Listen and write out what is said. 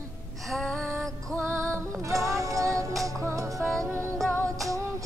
หากความรักเกิดในความฝันเราจง